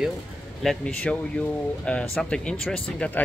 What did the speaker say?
Let me show you something interesting that I